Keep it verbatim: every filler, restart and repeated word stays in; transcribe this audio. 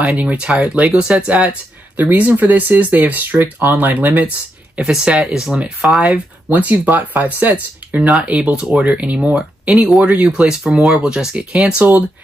Finding retired LEGO sets at. The reason for this is they have strict online limits. If a set is limit five, once you've bought five sets, you're not able to order any more. Any order you place for more will just get canceled.